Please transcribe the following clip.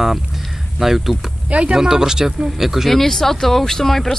Na YouTube. On to Já ji tam mám. Prostě, jakože Jiný a to už to mají prostě.